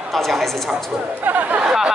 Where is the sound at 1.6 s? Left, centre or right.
Centre.